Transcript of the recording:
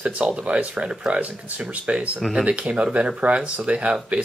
Fits all device for enterprise and consumer space, and they came out of enterprise, so they have